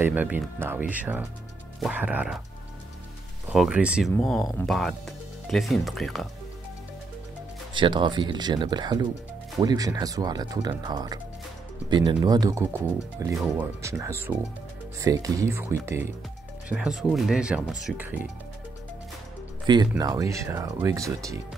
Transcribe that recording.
ما بين تنعويشة وحرارة. Progressivement من بعد 30 دقيقة باش يطغى فيه الجانب الحلو واللي باش نحسوه على طول النهار، بين ال noix de coco اللي هو باش نحسوه فاكهي fruité، باش نحسوه légèrement sucré، فيه تنعويشة و exotique.